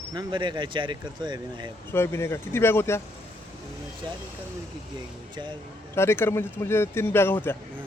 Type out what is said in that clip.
Number एक आहे, 4 acre soybean आहे आपलं. सोयाबीन आहे का? किती बॅग होत्या? 4 एकर म्हणजे किती आहे? चार. 4 एकर म्हणजे म्हणजे तीन बॅगा होत्या. हां.